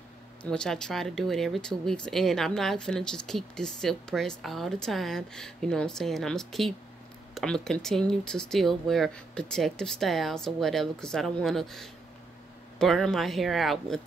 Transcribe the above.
Which I try to do it every 2 weeks. And I'm not finna just keep this Silkpress all the time. You know what I'm saying? I'm gonna continue to still wear protective styles or whatever, because I don't want to burn my hair out with